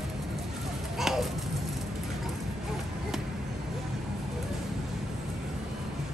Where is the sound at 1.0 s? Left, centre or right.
Centre.